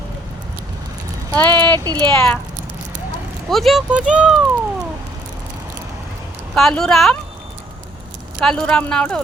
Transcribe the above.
अय टिल्या, कुजू कुजू. कालूराम, कालूराम नाव ठेवलं.